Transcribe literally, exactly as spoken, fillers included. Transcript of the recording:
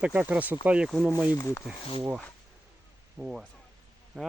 Така красота, як воно має бути. О. От.